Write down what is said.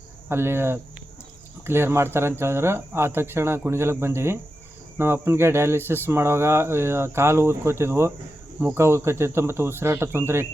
ಅಲ್ಲಿ ಕ್ಲಿಯರ್ ಮಾಡ್ತಾರೆ ಅಂತ ಹೇಳಿದ್ರು. ಆ ತಕ್ಷಣ ಕುಣಿಗಲ್ಗೆ ಬಂದೀವಿ. ನಮ್ಮ ಅಪ್ಪನಿಗೆ ಡಯಾಲಿಸಿಸ್ ಮಾಡುವಾಗ ಕಾಲು ಊದ್ಕೋತಿದ್ವು, ಮುಖ ಊದ್ಕೋತಿತ್ತು ಮತ್ತು ಉಸಿರಾಟ ತೊಂದರೆ ಇತ್ತು.